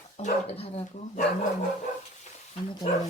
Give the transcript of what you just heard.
엄마들 하라고 나는 아무거나.